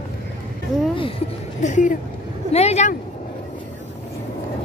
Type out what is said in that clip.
मैं भी जाऊं।